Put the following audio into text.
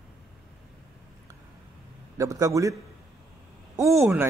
Dapatkah Gullit? Nice.